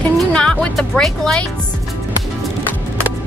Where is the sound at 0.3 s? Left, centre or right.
Centre.